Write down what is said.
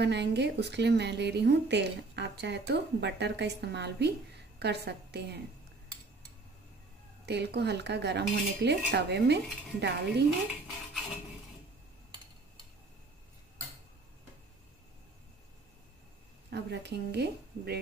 बनाएंगे उसके लिए मैं ले रही हूँ तेल, आप चाहे तो बटर का इस्तेमाल भी कर सकते हैं। तेल को हल्का गर्म होने के लिए तवे में डाल दी हूँ। अब रखेंगे ब्रेड।